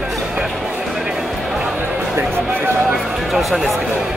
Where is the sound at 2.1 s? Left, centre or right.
Right.